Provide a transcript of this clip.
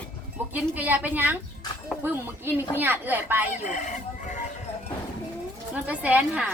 บ่กินก็อย่าเป็นหยัง ปึ้มเมื่อกี้นี่คือญาติเอื้อยไปอยู่ เงินไป150,000